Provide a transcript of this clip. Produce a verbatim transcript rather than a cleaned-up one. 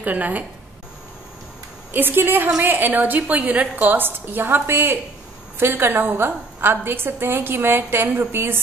करना है। इसके लिए हमें energy per unit cost यहाँ पे फिल करना होगा। आप देख सकते हैं कि मैं टेन रुपीज।